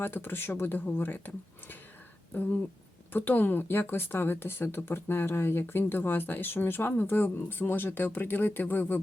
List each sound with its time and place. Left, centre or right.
0.0 s speech: left